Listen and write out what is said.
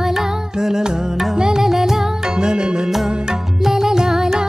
La la la la la la la la la la.